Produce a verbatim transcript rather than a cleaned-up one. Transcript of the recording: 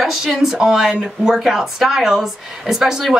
Suggestions on workout styles, especially